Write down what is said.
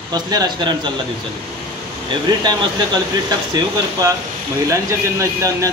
कसलें राजकारण चल्लां दिवचले? एवरी टायम असले कल्प्रिटाक सेव करपाक महिलांचेर जेन्ना इतले अन्याय.